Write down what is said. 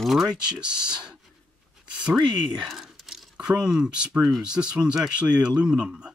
Righteous. 3 chrome sprues. This one's actually aluminum.